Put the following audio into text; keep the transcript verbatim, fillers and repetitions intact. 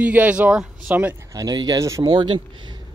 You guys are, Summit. I know you guys are from Oregon.